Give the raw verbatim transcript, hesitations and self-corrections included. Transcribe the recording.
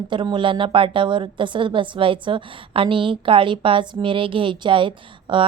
तर मुलांना पाटावर तसंच बसवायचं आणि काळी पाच मिरे घ्यायचे आहेत.